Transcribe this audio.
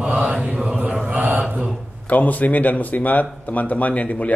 Kaum muslimin dan muslimat, teman-teman yang dimuliakan.